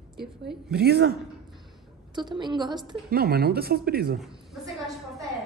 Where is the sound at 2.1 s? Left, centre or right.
Centre.